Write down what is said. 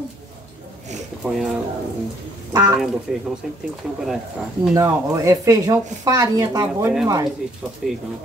Acompanhar do feijão sempre tem que ter um pedaço de carne. Não, é feijão com farinha, tá bom demais. Não existe só feijão.